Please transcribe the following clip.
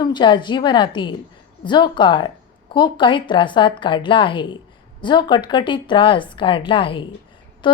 तुमच्या जीवनातील जो काळ खूप काही त्रासात काढला आहे, जो कटकटीत त्रास काढला आहे, तो.